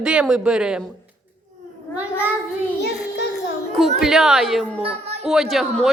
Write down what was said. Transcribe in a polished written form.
Де ми беремо? Магазин. Купляємо. Одяг.